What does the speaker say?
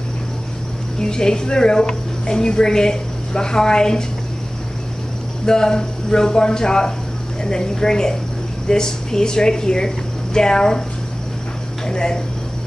You take the rope and you bring it behind the rope on top, and then you bring it, this piece right here, down, and then